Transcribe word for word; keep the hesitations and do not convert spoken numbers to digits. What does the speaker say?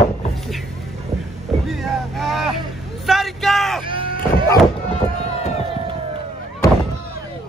Sarika!